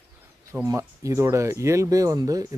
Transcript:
So இதோட இயல்பே வந்து.